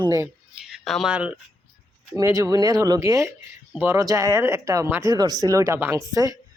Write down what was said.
আমার মেজো বোনের হলো গিয়ে বড় জায়ের একটা মাটির ঘর ছিল, ওইটা ভাঙছে।